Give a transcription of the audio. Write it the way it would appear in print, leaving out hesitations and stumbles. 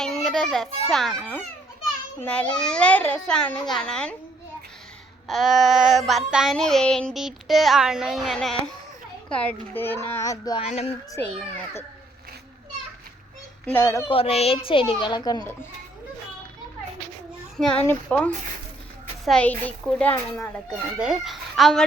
ഭയങ്കര രസമാണ്, നല്ല രസമാണ് കാണാൻ. ഭർത്താവിന് വേണ്ടിയിട്ട് ആണ് ഇങ്ങനെ കഠിനാധ്വാനം ചെയ്യുന്നത്. ഉണ്ട്, അവിടെ കുറേ ചെടികളൊക്കെ ഉണ്ട്. ഞാനിപ്പോൾ സൈഡിൽ കൂടെയാണ് നടക്കുന്നത്. അവിടെ.